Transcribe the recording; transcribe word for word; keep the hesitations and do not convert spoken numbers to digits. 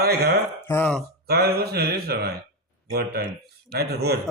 काय का? हा. काय बस नाही नाही गोड टाइम नाही तर रोज.